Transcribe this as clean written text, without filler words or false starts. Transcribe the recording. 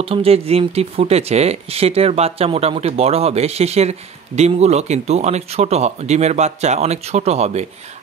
প্রথম যে ডিমটি ফুটেছে সেটার বাচ্চা মোটামুটি বড় হবে, শেষের ডিমগুলো কিন্তু অনেক ছোট, ডিমের বাচ্চা অনেক ছোট হবে।